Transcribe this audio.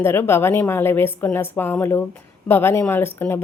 అందరూ భవానీమాల వేసుకున్న స్వాములు, భవానీమాల వేసుకున్న.